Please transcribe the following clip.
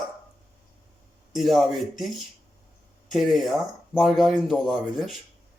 İlave ettik. Tereyağı, margarin de olabilir.